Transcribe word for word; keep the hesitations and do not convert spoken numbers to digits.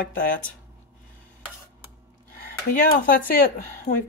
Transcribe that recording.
Like that. But yeah, that's it. We've